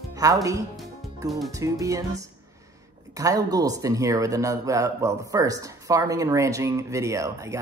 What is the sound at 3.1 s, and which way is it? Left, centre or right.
Speech, centre.